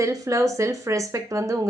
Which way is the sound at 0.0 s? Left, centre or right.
Right.